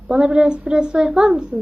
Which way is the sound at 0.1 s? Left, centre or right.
Centre.